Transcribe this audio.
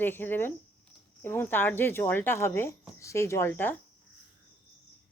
রেখে দেবেন এবং তার যে জলটা হবে সেই জলটা।